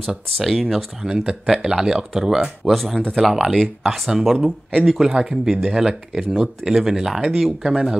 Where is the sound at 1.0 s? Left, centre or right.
Right.